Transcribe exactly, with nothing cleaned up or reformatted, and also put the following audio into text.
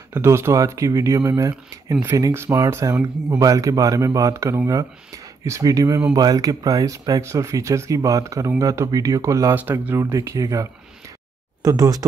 तो दोस्तों, आज की वीडियो में मैं Infinix smart seven mobile के बारे में बात करूंगा। इस वीडियो में मोबाइल के प्राइस, स्पेक्स और फीचर्स की बात करूंगा, तो वीडियो को लास्ट तक ज़रूर देखिएगा। तो दोस्तों।